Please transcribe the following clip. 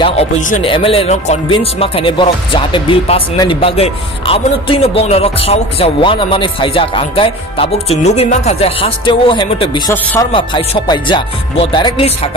Yang opposition MLA no convince ma khainai borok jahate bill pass wngnani bagwi abono tuino bongno khao kisa wanamani phaijak angkai tabuk chwng nugui mankha je hasteo Himanta Biswa Sarma phai sokpaijak bo directly saka.